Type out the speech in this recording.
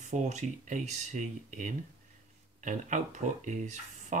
40 AC in, and output is